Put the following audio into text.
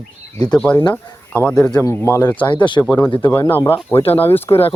দিতে পারি না, আমাদের যে মালের চাহিদা সে পরিমাণ দিতে পারি না। আমরা ওইটা না ইউজ করে এখন।